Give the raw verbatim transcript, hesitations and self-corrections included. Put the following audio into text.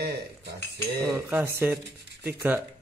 Kaset. Oh, kaset tiga.